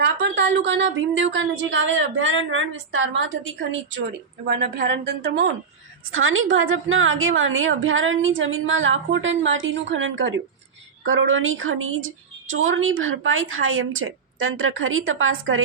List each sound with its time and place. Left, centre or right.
0.0 s speech: right
6.1 s a woman's voice: right